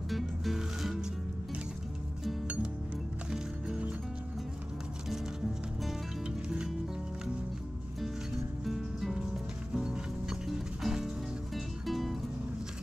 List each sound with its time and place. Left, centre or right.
0.1 s music: centre
2.4 s music: right
3.3 s music: centre
6.2 s music: centre
8.6 s music: centre
9.8 s music: centre